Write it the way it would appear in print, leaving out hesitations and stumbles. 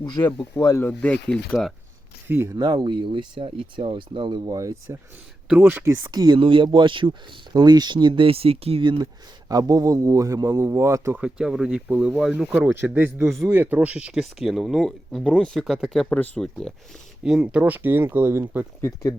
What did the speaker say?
Уже буквально декілька фіг налилися, і ця ось наливається. Трошки скинув, я бачу, лишні десь, які він, або вологи малувато, хоча вроді й поливаю. Ну, коротше, десь дозує, трошечки скинув. Ну, в Брунсвіка таке присутнє. І трошки інколи він підкидає.